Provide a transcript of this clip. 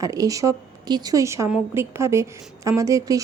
আর এসব কিছুই সামগ্রিকভাবে আমাদের।